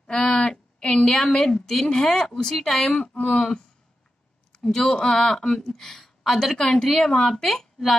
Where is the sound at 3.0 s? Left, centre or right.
Left.